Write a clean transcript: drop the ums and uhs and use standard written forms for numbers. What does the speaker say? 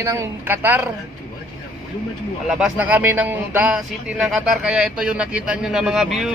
Ng Qatar. Palabas na kami ng city ng Qatar, kaya ito yung nakita nyo na mga view.